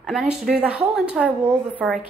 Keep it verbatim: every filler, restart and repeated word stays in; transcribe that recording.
I managed to do the whole entire wall before I